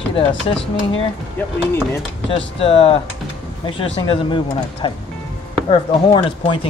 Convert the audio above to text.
You to assist me here? Yep, what do you need, man? Just make sure this thing doesn't move when I tighten. Or if the horn is pointing.